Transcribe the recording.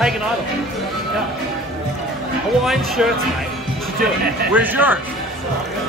Pagan Idol. Yeah. Hawaiian shirts, mate. You should do it. Where's yours?